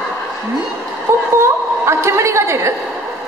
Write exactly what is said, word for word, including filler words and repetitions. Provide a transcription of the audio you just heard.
ん？ポッポ？あ、煙が出る。